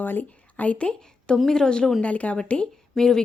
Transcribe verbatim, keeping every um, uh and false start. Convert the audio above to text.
అయితే తొమ్మిది రోజులు ఉండాలి కాబట్టి మీరు.